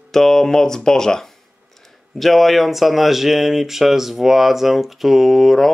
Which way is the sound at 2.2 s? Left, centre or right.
Centre.